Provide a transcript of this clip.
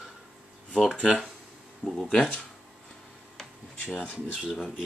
Vodka we'll go get, which I think this was about